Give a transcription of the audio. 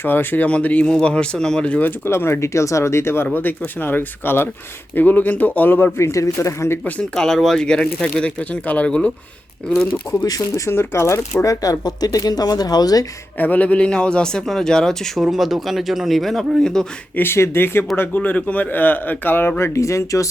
সরাসরি আমাদের ইমো বা হোয়াটসঅ্যাপ নাম্বারে যোগাযোগ করলে আমরা ডিটেলস আরও দিতে পারবো। দেখতে পাচ্ছেন আরও কিছু কালার, এগুলো কিন্তু অল ওভার প্রিন্টের ভিতরে 100% colour wash guarantee থাকবে। দেখতে পাচ্ছেন কালারগুলো, এগুলো কিন্তু খুবই সুন্দর সুন্দর কালার প্রোডাক্ট। আর প্রত্যেকটা কিন্তু আমাদের হাউসে available in house আছে। আপনারা যারা হচ্ছে শোরুম বা দোকানের জন্য নেবেন, আপনারা কিন্তু এসে দেখে প্রোডাক্টগুলো এরকমের কালার আপনারা ডিজাইন চুজ।